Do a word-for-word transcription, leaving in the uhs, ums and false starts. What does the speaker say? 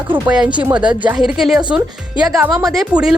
रुपयांची मदत जाहीर केली असून या गावामध्ये पुढील.